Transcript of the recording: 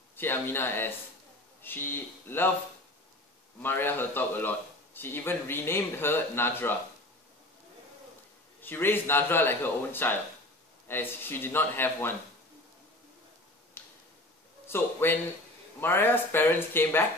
Cik Aminah, as she loved Maria Hertogh a lot. She even renamed her Nadra. She raised Nadra like her own child, as she did not have one. So when Maria's parents came back,